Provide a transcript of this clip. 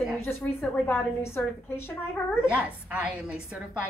And you just recently got a new certification, I heard? Yes, I am a certified